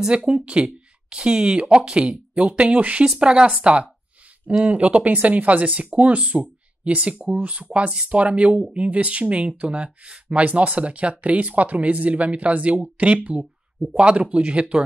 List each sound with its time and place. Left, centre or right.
0.1 s speech: centre